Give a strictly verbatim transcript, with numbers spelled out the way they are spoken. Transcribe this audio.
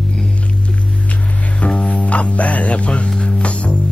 I'm bad.